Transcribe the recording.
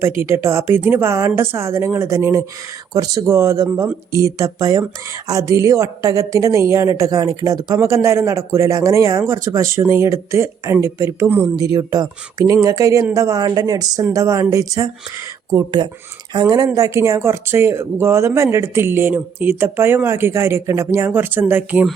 പറ്റിയിട്ട് കേട്ടോ. അപ്പോൾ ഇതിന് വേണ്ട സാധനങ്ങൾ തന്നെയാണ്. കുറച്ച് ഗോതമ്പം, ഈത്തപ്പഴം, അതിൽ ഒട്ടകത്തിന്റെ നെയ്യാണ് കേട്ടോ കാണിക്കുന്നത്. അതിപ്പോൾ നമുക്ക് എന്തായാലും നടക്കൂലല്ലോ. അങ്ങനെ ഞാൻ കുറച്ച് പശു നെയ്യ് എടുത്ത് അണ്ടിപ്പരിപ്പ് മുന്തിരി കേട്ടോ. പിന്നെ നിങ്ങൾക്ക് അതിൽ എന്താ വേണ്ട, നട്ട്സ് എന്താ വേണ്ട വെച്ചാൽ കൂട്ടുക. അങ്ങനെ എന്താക്കി, ഞാൻ കുറച്ച് ഗോതമ്പ് എന്റെ അടുത്ത് ഇല്ലേനും, ഈത്തപ്പഴം ബാക്കി കാര്യമൊക്കെ ഉണ്ട്. അപ്പം ഞാൻ കുറച്ച് എന്താക്കി,